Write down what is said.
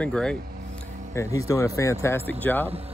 Been great, and he's doing a fantastic job.